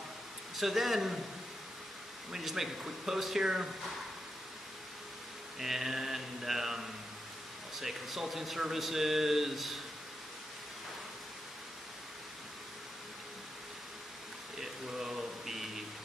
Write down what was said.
So then, let me just make a quick post here. And I'll say consulting services. It will be